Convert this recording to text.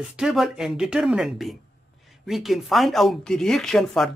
Stable indeterminate beam. We can find out the reaction for